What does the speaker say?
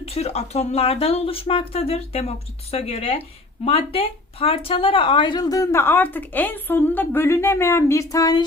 Tür atomlardan oluşmaktadır Demokritus'a göre. Madde parçalara ayrıldığında artık en sonunda bölünemeyen bir tane.